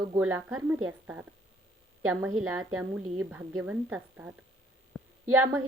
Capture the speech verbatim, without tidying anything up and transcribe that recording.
गोलाकारमध्ये असतात. त्या महिला, त्या मुली भाग्यवंत असतात. या महिला.